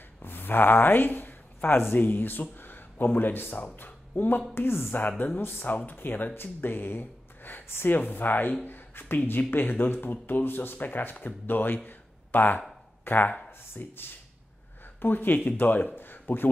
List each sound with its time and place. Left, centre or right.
0.2 s speech: left
4.6 s speech: left
4.9 s speech: left
5.4 s speech: left